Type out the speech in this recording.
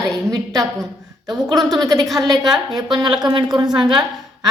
आहे मीठ टाकून. तर उकडून तुम्ही कधी खाल्ले का हे पण मला कमेंट करून सांगा.